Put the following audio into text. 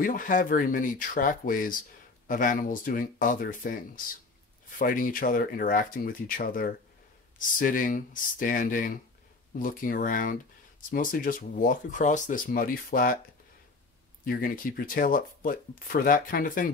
We don't have very many trackways of animals doing other things, fighting each other, interacting with each other, sitting, standing, looking around. It's mostly just walk across this muddy flat. You're going to keep your tail up for that kind of thing.